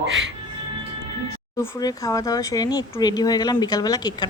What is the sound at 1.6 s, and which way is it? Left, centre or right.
Speech, centre.